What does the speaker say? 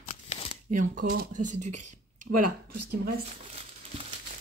Et encore, ça c'est du gris. Voilà, tout ce qui me reste.